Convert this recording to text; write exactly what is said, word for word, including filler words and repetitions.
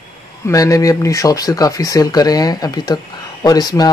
मैंने भी अपनी शॉप से काफ़ी सेल करे हैं अभी तक। और इसमें।